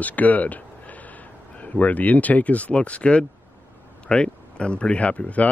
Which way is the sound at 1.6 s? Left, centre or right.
Left.